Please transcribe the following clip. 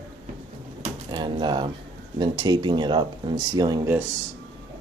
And then taping it up and sealing this.